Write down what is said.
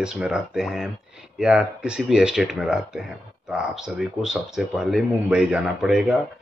में रहते हैं या किसी भी स्टेट में रहते हैं, तो आप सभी को सबसे पहले मुंबई जाना पड़ेगा।